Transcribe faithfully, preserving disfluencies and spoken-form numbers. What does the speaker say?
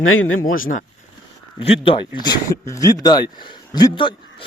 Неї не можна. Віддай, віддай, віддай.